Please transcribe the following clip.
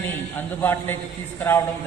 అందుబాటులోకి తీసుకురావడం.